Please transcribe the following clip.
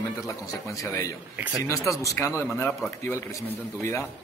Es la consecuencia de ello. Si no estás buscando de manera proactiva el crecimiento en tu vida,